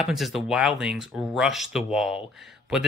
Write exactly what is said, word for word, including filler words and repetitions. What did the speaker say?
Happens is the wildlings rush the wall. But